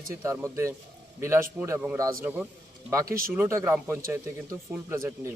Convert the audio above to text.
তার মধ্যে বিলাসপুর এবং রাজনগর, বাকি 16টা গ্রাম পঞ্চায়েতে কিন্তু ফুল প্রেজেন্ট।